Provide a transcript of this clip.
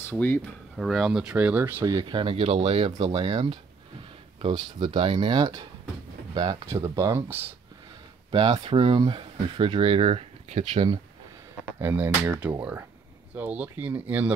Sweep around the trailer so you kind of get a lay of the land. Goes to the dinette, back to the bunks, bathroom, refrigerator, kitchen, and then your door. So looking in the